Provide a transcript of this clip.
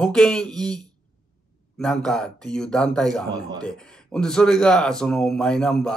保険医なんかっていう団体があんねんて。ほんで、それが、そのマイナンバ